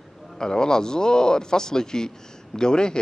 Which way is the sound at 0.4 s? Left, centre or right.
Centre.